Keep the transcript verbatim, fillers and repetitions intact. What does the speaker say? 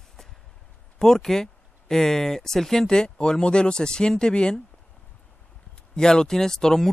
Porque eh, si el cliente o el modelo se siente bien, ya lo tienes todo mucho.